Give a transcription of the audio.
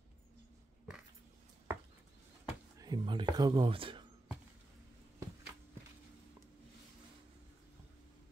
Ima li koga ovdje?